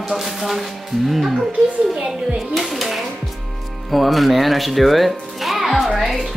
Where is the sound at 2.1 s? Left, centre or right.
Centre.